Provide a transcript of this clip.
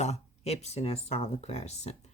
Hepsine sağlık versin.